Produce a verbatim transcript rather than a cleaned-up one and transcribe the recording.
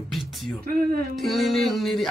Beat hiyo.